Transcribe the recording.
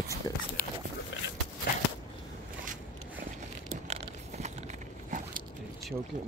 This guy's down for a minute. Did he choke it?